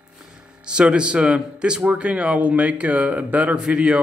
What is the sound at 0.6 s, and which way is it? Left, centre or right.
Speech, centre.